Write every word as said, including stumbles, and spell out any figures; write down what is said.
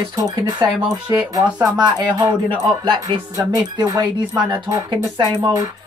Talking the same old shit whilst I'm out here holding it up like this is a myth. The way these man are talking the same old.